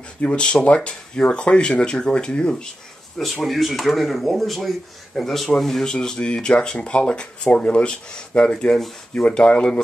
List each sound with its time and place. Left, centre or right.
0.2 s speech: left
3.4 s speech: centre; by 7.9 s left
8.4 s speech: centre
9.1 s speech: left